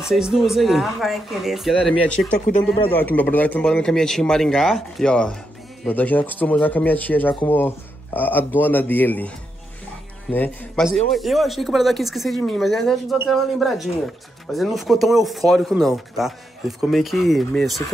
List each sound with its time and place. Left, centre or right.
0.0 s speech: centre
2.3 s speech: left
2.9 s speech: centre
10.3 s speech: centre